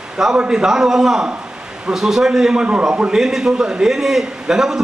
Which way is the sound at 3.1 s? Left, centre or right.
Centre.